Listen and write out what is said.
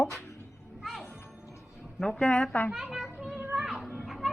นกใช่ไหมตัง